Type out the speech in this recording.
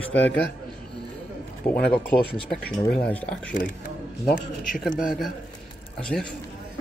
Burger. But when I got closer inspection, I realised actually not a chicken burger, as if.